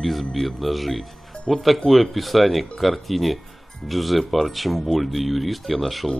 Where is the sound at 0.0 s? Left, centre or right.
Centre.